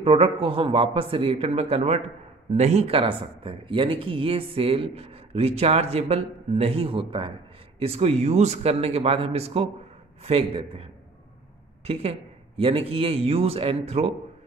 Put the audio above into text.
Product को हम वापस से रिएक्टेंट में कन्वर्ट नहीं करा सकते हैं, यानी कि ये सेल रिचार्जेबल नहीं होता है। इसको यूज़ करने के बाद हम इसको फेंक देते हैं, ठीक है, यानी कि ये use and throw.